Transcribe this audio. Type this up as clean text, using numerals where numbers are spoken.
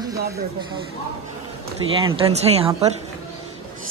तो ये एंट्रेंस है यहाँ पर।